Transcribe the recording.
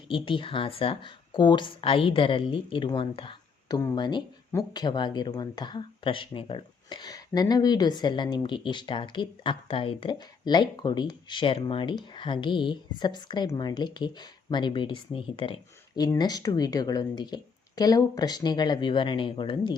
ಇತಿಹಾಸ ಕೋರ್ಸ್ 5ರಲ್ಲಿ ಇರುವಂತಹ ತುಂಬಾ ಮುಖ್ಯವಾಗಿರುವಂತಹ ಪ್ರಶ್ನೆಗಳು. ನನ್ನ ವೀಡಿಯೋಸ್ ಎಲ್ಲ ನಿಮಗೆ ಇಷ್ಟ ಆಗ್ತಾ ಇದ್ದರೆ ಲೈಕ್ ಕೊಡಿ, ಶೇರ್ ಮಾಡಿ, ಹಾಗೆಯೇ ಸಬ್ಸ್ಕ್ರೈಬ್ ಮಾಡಲಿಕ್ಕೆ ಮರಿಬೇಡಿ ಸ್ನೇಹಿತರೆ. ಇನ್ನಷ್ಟು ವೀಡಿಯೋಗಳೊಂದಿಗೆ, ಕೆಲವು ಪ್ರಶ್ನೆಗಳ ವಿವರಣೆಗಳೊಂದಿಗೆ.